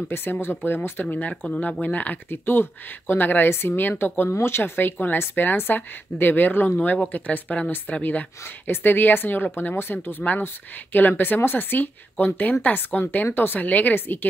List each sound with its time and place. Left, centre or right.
0.1 s speech: left